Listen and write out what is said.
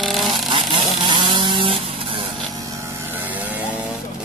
(no speech)